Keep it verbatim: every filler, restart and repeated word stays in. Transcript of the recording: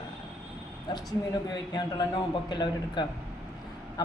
ഇറച്ചി മീൻ ഉപയോഗിക്കാണ്ടുള്ള നോമ്പൊക്കെ എല്ലാവരും എടുക്കാം.